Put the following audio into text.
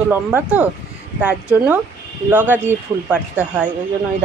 লম্বা তো, তার জন্য লগা দিয়ে ফুল পাড়তে হয়, ওই জন্য ওই।